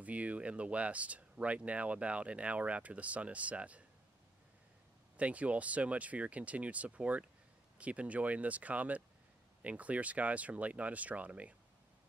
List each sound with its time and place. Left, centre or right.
0.0 s speech: right
5.1 s speech: right